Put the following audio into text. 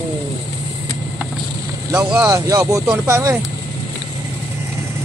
Lauk lah. Ya, botong depan weh.